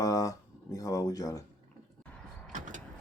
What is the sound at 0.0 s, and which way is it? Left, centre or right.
Speech, left.